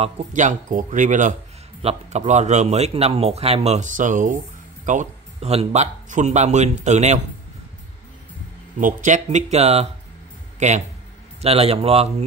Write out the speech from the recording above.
Quốc dân của JBL, lập cặp loa RMX 512M sở hữu cấu hình bass full 30 từ neo, một chép mic kèn. Đây là dòng loa.